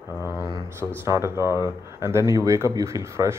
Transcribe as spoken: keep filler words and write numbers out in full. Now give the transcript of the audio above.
Um, so it's not at all. And then you wake up, you feel fresh.